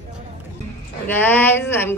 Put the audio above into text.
Guys, I'm.